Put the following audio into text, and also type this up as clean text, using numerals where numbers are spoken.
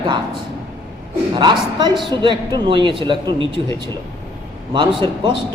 গাছ রাস্তায় শুধু একটু নুইয়েছিল, একটু নিচু হয়েছিল, মানুষের কষ্ট।